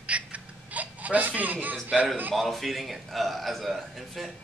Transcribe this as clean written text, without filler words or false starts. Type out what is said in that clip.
Breastfeeding is better than bottle feeding as an infant.